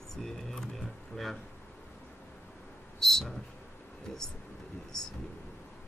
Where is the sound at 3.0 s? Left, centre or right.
Centre.